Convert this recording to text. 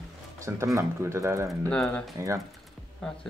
Szerintem nem küldted el, de mindegy. Ne. Igen. Hát.